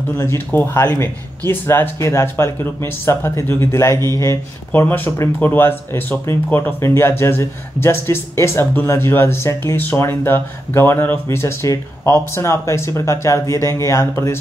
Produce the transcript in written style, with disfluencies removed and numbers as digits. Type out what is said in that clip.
Abdul Nazeer को हाल ही में किस राज्य के राज्यपाल के रूप में शपथ है जो कि दिलाई गई है? Former Supreme Court of India जज Justice S Abdul Nazeer was recently sworn in the governor of which state. Option आपका इसी प्रकार चार दिए रहेंगे, आंध्र प्रदेश,